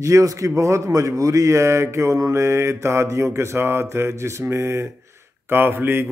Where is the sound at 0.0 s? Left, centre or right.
Right.